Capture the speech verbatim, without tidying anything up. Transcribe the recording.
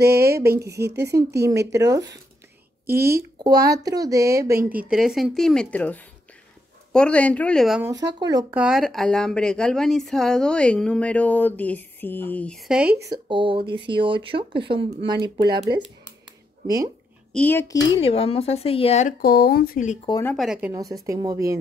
De veintisiete centímetros y cuatro de veintitrés centímetros. Por dentro le vamos a colocar alambre galvanizado en número dieciséis o dieciocho, que son manipulables. Bien, y aquí le vamos a sellar con silicona para que no se estén moviendo.